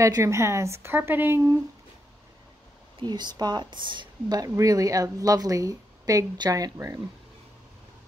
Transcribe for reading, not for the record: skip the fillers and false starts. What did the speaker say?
Bedroom has carpeting, a few spots, but really a lovely big giant room.